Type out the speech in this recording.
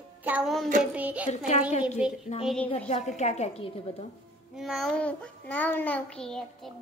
चावल बेबी। फिर क्या क्या किए थे नानी के घर जाके, क्या क्या किए थे बताओ? नाव नाव नाव किए थे।